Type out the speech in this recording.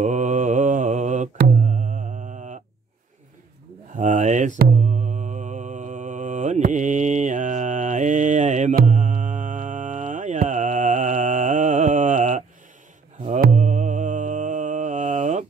Kha. Hai so ni ai ma ya. Ho.